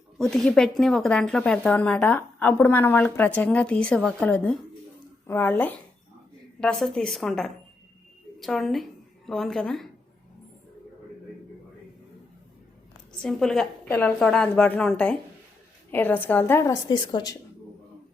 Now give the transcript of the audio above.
ఉతికి పెట్టిన ఒక దాంట్లో పెడతాం అనమాట. అప్పుడు మనం వాళ్ళకి ప్రత్యేకంగా తీసి ఇవ్వక్కర్లేదు, వాళ్ళే డ్రెస్సెస్ తీసుకుంటారు. చూడండి, బాగుంది కదా. సింపుల్గా పిల్లలు కూడా అందుబాటులో ఉంటాయి. ఏ డ్రెస్ కావాలంటే ఆ డ్రెస్ తీసుకోవచ్చు.